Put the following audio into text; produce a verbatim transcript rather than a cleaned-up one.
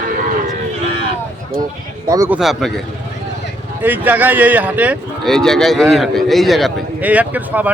তো পাবে কোথায় আপনাকে? এই জায়গায়, এই হাটে। এই জায়গায়, এই হাটে, এই জায়গাতে। এই হাটকে সব।